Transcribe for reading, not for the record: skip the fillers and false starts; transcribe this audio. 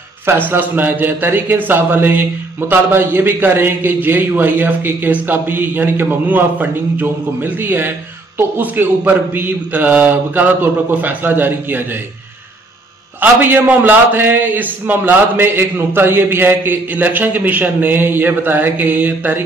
फैसला सुनाया जाए। तहरीक इंसाफ वाले मुतालबा ये भी कर रहे हैं कि JUIF के केस का भी, यानी कि ममनुआ फंडिंग जो उनको मिलती है तो उसके ऊपर भी बाकायदा तौर पर कोई फैसला जारी किया जाए। अब ये मामलात हैं, इस मामलात में एक नुक्ता ये भी है कि इलेक्शन कमीशन ने यह बताया कि तहरीक।